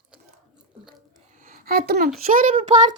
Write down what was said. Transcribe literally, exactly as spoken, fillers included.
Ha tamam. Şöyle bir parça.